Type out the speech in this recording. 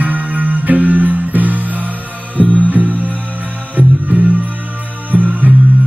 (no speech)